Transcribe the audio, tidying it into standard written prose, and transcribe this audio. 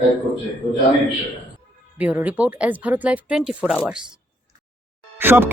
করছে, ও জানে বিষয়টা। Bureau report, S Bharat live 24 hours. সব।